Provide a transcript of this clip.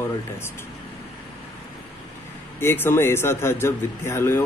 Oral test. एक समय ऐसा था जब विद्यालयों।